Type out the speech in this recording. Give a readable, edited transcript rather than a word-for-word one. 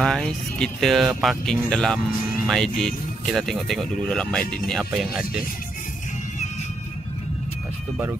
Guys, kita parking dalam Mydin. Kita tengok-tengok dulu dalam Mydin ni apa yang ada. Lepas tu baru